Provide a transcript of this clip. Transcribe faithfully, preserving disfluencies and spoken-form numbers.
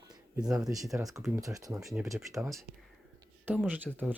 Więc nawet jeśli teraz kupimy coś, co nam się nie będzie przydawać, to możecie to.